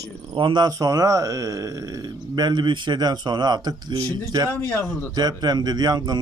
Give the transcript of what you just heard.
Ondan sonra belli bir şeyden sonra artık Şimdi cami yapıldı tabii. Depremdir, yangın.